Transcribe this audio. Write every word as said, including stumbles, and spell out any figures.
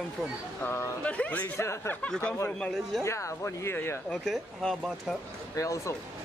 Come from? Uh, Malaysia. You come from Malaysia? Yeah, one year, yeah. Okay, how about her? Yeah, also.